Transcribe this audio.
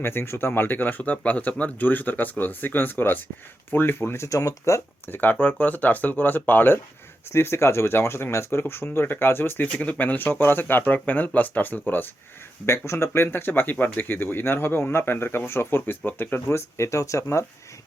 Matching সুতা, multi colour সুতা, plus হচ্ছে আপনার জরি সুতার কাজ করা আছে, সিকোয়েন্স করা আছে, ফুললি ফুল। নিচে চমৎকার যে কাটওয়ার্ক করা আছে, টার্সেল করা আছে, পার্লের স্লিভসে কাজ হবে, জামার সাথে ম্যাচ করে খুব সুন্দর একটা কাজ হবে। স্লিভসে কিন্তু প্যানেল সহ করা আছে, cutwork panel plus tassel করা আছে। ব্যাক পোর্শনটা প্লেন থাকছে, বাকি পার্ট দেখিয়ে দেবো। ইনার হবে ওন্না, প্যান্টের কাপড় সহ 4 পিস প্রত্যেকটা ড্রেস। এটা হচ্ছে আপনার।